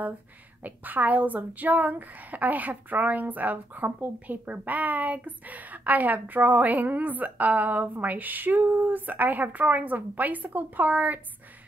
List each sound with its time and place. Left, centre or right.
0.6 s a woman's voice: right